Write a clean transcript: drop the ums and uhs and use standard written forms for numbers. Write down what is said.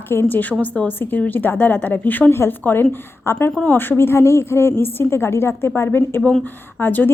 যে সমস্ত সিকিউরিটি দাদারা, তারা ভীষণ হেল্প করেন। আপনার কোনো অসুবিধা নেই, এখানে নিশ্চিন্তে গাড়ি রাখতে পারবেন। এবং যদি